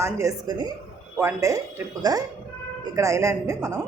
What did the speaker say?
Plan చేసుకుని one day ట్రిప్గా ఇక్కడ ఐలాండ్ని మనం.